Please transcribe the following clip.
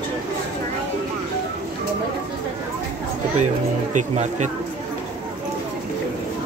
Ito po yung Peak Market.